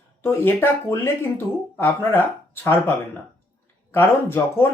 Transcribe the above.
তো এটা করলে কিন্তু আপনারা ছাড় পাবেন না, কারণ যখন